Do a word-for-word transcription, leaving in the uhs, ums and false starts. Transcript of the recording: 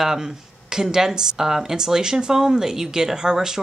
Um, condensed um, insulation foam that you get at hardware stores.